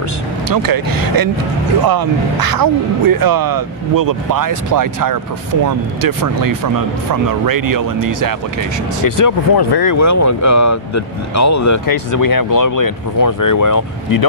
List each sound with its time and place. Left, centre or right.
0.5 s speech: right
9.0 s speech: left